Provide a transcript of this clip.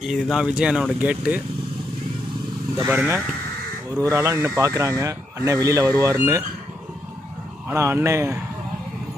இதுதான் விஜய் அண்ணனோட கேட்டு. இந்த பாருங்கள், ஒரு ஒரு ஆளாக நின்று பார்க்குறாங்க அண்ணன் வெளியில் வருவாருன்னு. ஆனால் அண்ணன்.